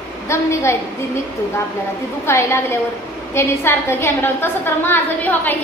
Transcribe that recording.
दम निघतो का आपल्याला ती दुखायला लागल्यावर त्यांनी सारखं घेंगडावून. तसं तर माझं बी हो काही.